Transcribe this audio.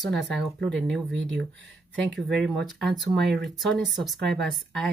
Soon as I upload a new video. Thank you very much. And to my returning subscribers, I